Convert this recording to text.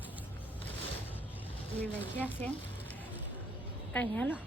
લેવાઈ ગયા છે. કઈ હાલો.